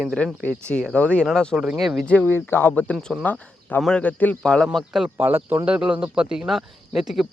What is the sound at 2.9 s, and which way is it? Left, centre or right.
Speech, centre.